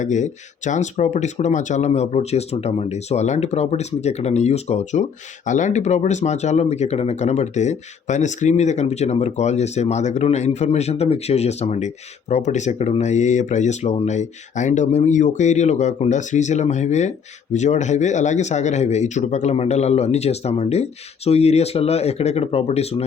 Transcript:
అలాగే chance properties కూడా మా ఛానల్లో మేము అప్లోడ్ చేస్తుంటామండి. సో అలాంటి ప్రాపర్టీస్ మీకు ఎక్కడైనా యూస్ కావచ్చు. అలాంటి ప్రాపర్టీస్ మా ఛానల్లో మీకు ఎక్కడైనా కనబడితే పైన స్క్రీన్ మీద కనిపించే నెంబర్ కాల్ చేస్తే మా దగ్గర ఉన్న ఇన్ఫర్మేషన్ అంతా మీకు షేర్ చేస్తామండి. ప్రాపర్టీస్ ఎక్కడ ఉన్నాయి, ఏ ఏ ప్రైజెస్లో ఉన్నాయి. అండ్ మేము ఈ ఒక ఏరియాలో కాకుండా శ్రీశైలం హైవే, విజయవాడ హైవే, అలాగే సాగర్ హైవే ఈ చుట్టుపక్కల మండలాల్లో అన్నీ చేస్తామండి. సో ఈ ఏరియాస్లలో ఎక్కడెక్కడ ప్రాపర్టీస్ ఉన్నాయి.